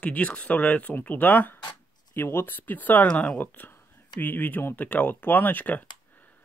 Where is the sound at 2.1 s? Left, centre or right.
Left.